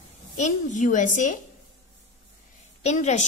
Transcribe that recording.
In USA, in Russia.